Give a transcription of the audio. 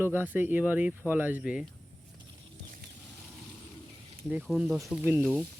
গাছে এবারেই ফল আসবে। দেখুন দর্শকবিন্দু।